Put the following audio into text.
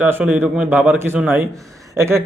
আসলে এরকমের ভাবার কিছু নাই। এক এক।